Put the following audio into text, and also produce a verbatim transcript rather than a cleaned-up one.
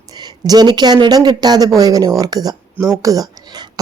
ജനിക്കാനിടം കിട്ടാതെ പോയവനെ ഓർക്കുക, നോക്കുക.